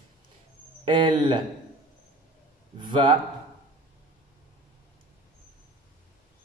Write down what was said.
Elle va.